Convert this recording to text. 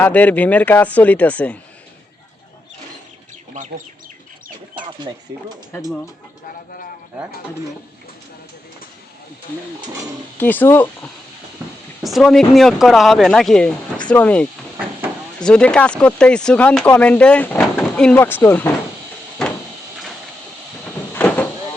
তাদের ভীমের কাজ চলিতেছে। কিছু শ্রমিক নিয়োগ করা হবে নাকি? শ্রমিক যদি কাজ করতে ইচ্ছুক হন কমেন্টে ইনবক্স করুন।